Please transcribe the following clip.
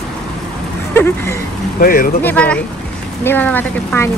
खै हेर त। नेपालमा त त्यो पानी।